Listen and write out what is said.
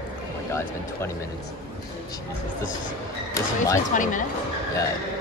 Oh my god, it's been 20 minutes. Jesus, this is my 20 minutes? Yeah.